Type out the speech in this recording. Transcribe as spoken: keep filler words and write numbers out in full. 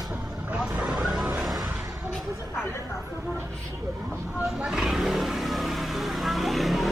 他们不是哪来哪？